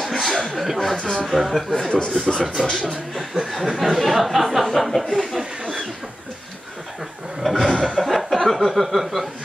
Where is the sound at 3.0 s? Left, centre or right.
Centre.